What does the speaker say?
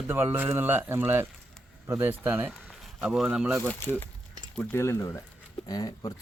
വള്ളൂർ എന്നുള്ള നമ്മളെ പ്രദേശത്താണ്. അപ്പോൾ നമ്മളെ കുറച്ച് കുട്ടികളുണ്ട് ഇവിടെ. കുറച്ച്.